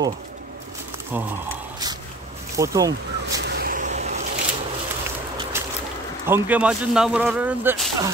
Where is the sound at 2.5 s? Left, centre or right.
Centre.